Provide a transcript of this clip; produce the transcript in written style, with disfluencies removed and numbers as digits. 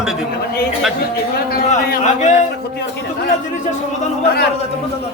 দিব নাকি? আগে কতগুলো জিনিসের সমাধান হওয়ার পরে যাতে।